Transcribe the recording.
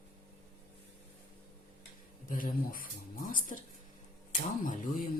Беремо фломастер та малюємо.